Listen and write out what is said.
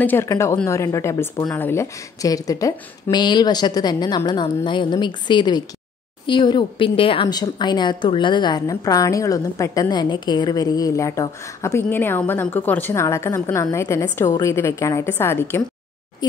ചേർക്കേണ്ട 1-2 table spoon അളവിൽ ചേർത്തിട്ട് മേൽവശത്ത് തന്നെ നമ്മൾ നന്നായി ഒന്ന് മിക്സ് ചെയ്ത് വെക്കുക. ഈ ഒരു ഉപ്പിന്റെ അംശം അതിനകത്തുള്ളത് കാരണം പ്രാണികളൊന്നും പെട്ടെന്ന് തന്നെ കയറി വരികയില്ല കേട്ടോ. അപ്പോൾ ഇങ്ങനെ ആകുമ്പോൾ നമുക്ക് കുറച്ച് നാളൊക്കെ നമുക്ക് നന്നായി തന്നെ സ്റ്റോർ ചെയ്ത് വെക്കാനായിട്ട് സാധിക്കും.